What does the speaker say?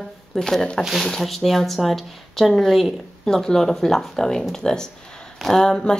With it, I've just attached to the outside. Generally, not a lot of love going into this. My